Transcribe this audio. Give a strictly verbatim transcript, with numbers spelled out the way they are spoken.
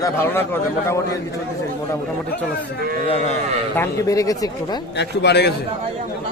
ভালো না করে, মোটামুটি আর কি চলতেছে, মোটামুটি। মোটামুটি চলেছে। দাম কি বেড়ে গেছে একটু না? একটু বাড়ে গেছে।